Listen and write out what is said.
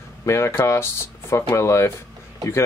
Mana costs, fuck my life. You can